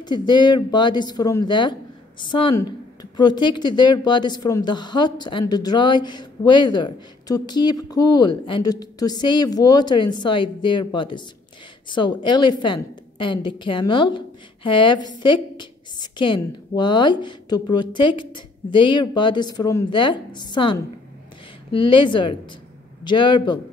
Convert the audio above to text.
Their bodies from the sun, to protect their bodies from the hot and dry weather, to keep cool and to save water inside their bodies. So elephant and camel have thick skin. Why? To protect their bodies from the sun. Lizard, gerbil.